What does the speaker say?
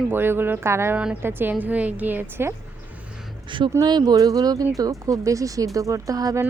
বড়িগুলোর colour অনেকটা change হয়ে গিয়েছে। শুকনো এই বড়িগুলো কিন্তু খুব বেশি সিদ্ধ করতে হবে না।